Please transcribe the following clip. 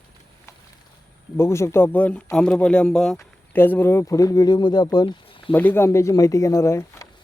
बघू शकतो आपण आम्रपाली आंबा. त्याचबरोबर पुढील व्हिडिओमध्ये आपण मल्लिका आंब्याची माहिती घेणार आहे.